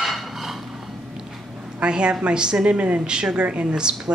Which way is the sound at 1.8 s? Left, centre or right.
Right.